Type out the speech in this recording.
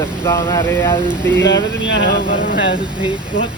Reality. Driver نہیں آیا۔ LT.